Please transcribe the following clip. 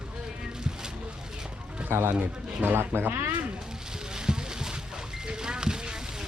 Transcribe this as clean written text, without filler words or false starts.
คาราเน็ตน่ารักนะครับ